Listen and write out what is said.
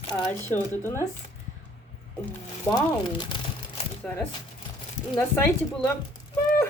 А що тут у нас? Вау! Зараз. На сайті було.